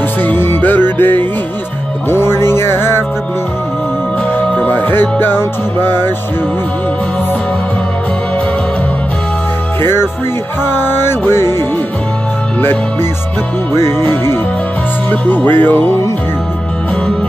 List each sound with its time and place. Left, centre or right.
0.2 s music: left
2.0 s music: left
4.4 s music: centre
4.6 s music: left
9.8 s music: left
13.7 s music: left
14.0 s music: left
15.0 s music: left